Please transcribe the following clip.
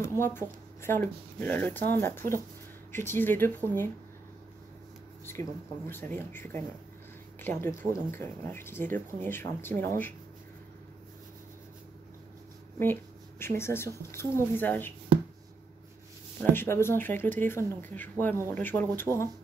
Moi, pour faire le teint, la poudre, j'utilise les deux premiers. Parce que bon, comme vous le savez, hein, je suis quand même claire de peau, donc voilà, j'utilise les deux premiers, je fais un petit mélange. Mais je mets ça sur tout mon visage. Voilà, j'ai pas besoin, je suis avec le téléphone, donc je vois le retour. Hein.